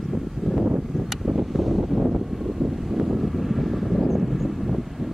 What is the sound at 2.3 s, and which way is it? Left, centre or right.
Vehicle, centre.